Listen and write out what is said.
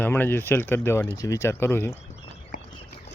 હમણાં જે સેલ કરી દેવાની છે, વિચાર કરું છું.